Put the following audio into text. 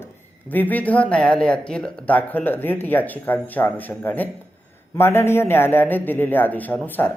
विविध न्यायालयातील दाखल रिट याचिकांच्या अनुषंगाने माननीय न्यायालयाने दिलेल्या आदेशानुसार.